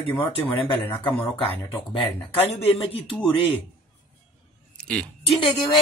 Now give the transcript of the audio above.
Gimoro timore mbele na kamoro kanyo to ok berna. Kanyo be ema ji thuore. Tinde giwe.